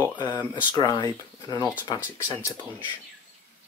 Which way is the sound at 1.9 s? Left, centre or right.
Centre.